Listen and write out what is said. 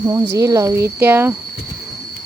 Hmuv ntxiv lawm vim tias.